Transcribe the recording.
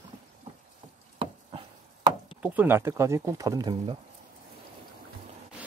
똑소리 날 때까지 꾹 닫으면 됩니다.